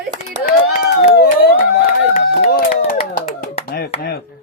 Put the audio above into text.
Oh my God! Naik, Naik.